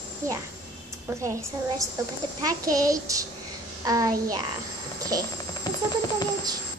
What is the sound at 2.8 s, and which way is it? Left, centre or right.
A child's voice, centre.